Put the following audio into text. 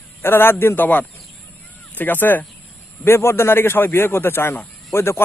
এরা রাত দিন তবার, ঠিক আছে? বেপর্দা নারীকে সবাই বিয়ে করতে চায় না। ওই।